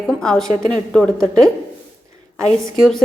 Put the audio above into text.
ആവശ്യത്തിന് ഇട്ട് കൊടുത്തിട്ട് ഐസ് ക്യൂബ്സ്.